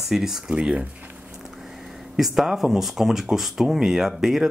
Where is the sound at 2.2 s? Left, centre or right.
Centre.